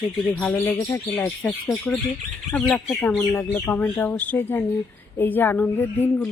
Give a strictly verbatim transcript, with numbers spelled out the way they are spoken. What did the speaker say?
যদি ভালো লেগে থাকে লাইক সাবস্ক্রাইব করে দিও, আর ব্লগটা কেমন লাগলো কমেন্ট অবশ্যই জানিও। এই যে আনন্দের দিনগুলো।